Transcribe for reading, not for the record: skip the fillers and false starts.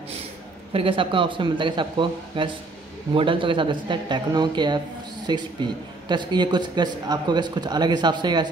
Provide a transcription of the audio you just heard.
फिर गैस आपका ऑप्शन मिलता है गैस आपको गैस मॉडल, तो गैस आप देख सकते हैं टेक्नो के F6P। तो ये कुछ गैस आपको गैस कुछ अलग हिसाब से गैस।